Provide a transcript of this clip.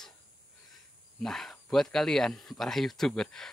Nah, buat kalian para YouTuber,